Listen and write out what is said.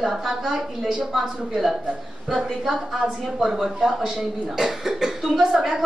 ताका इल्लेशे 5 रुपया लागतात. प्रत्येकाक आज हें परवडटा अशेंय बी ना. तुमकां सगळ्यांक.